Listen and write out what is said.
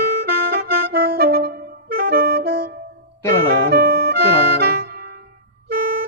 (no speech)